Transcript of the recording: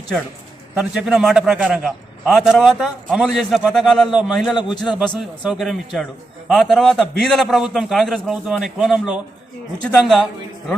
ఇచ్చాడు తను చెప్పిన మాట ప్రకారంగా. ఆ తర్వాత అమలు చేసిన పథకాలలో మహిళలకు ఉచిత బస్సు సౌకర్యం ఇచ్చాడు. ఆ తర్వాత బీదల ప్రభుత్వం కాంగ్రెస్ ప్రభుత్వం అనే కోణంలో ఉచితంగా.